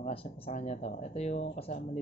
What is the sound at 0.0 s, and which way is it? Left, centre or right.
Speech, left.